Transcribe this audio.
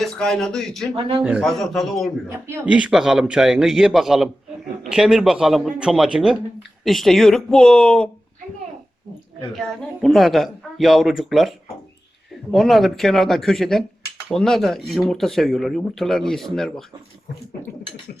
Kaynadığı için Evet. fazla tadı olmuyor. İç bakalım çayını, ye bakalım. Kemir bakalım çomacını. İşte yörük bu. Evet. Bunlar da yavrucuklar. Onlar da bir kenardan köşeden. Onlar da yumurta seviyorlar. Yumurtalarını yesinler bak.